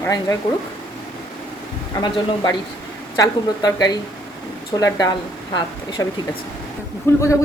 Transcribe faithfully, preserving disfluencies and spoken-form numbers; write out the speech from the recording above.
ওরা এনজয় করুক। আমার জন্য বাড়ির চাল কুমড়োর তরকারি, ছোলার ডাল, ভাত এসবই ঠিক আছে। ভুল বোঝাবুঝি।